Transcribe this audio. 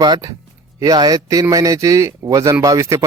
पाठ ही आहे 3 महिन्याची, वजन 22 ते.